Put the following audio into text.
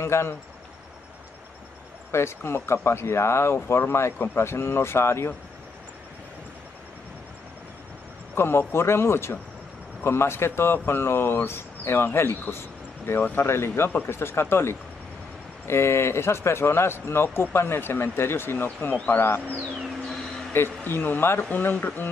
Tengan pues como capacidad o forma de comprarse un osario, como ocurre mucho, con más que todo con los evangélicos de otra religión, porque esto es católico. Esas personas no ocupan el cementerio sino como para inhumar un